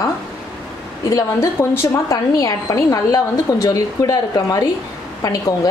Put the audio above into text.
இதில் வந்து கொஞ்சமாக தண்ணி ஆட் பண்ணி நல்லா வந்து கொஞ்சம் லிக்விடாக இருக்கிற மாதிரி பண்ணிக்கோங்க.